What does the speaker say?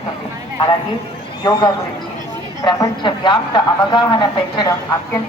అలాగే యోగా గురించి ప్రపంచ వ్యాప్త అవగాహన పెంచడం అత్యంత.